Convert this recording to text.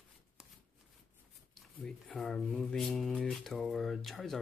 We are moving toward Charizard.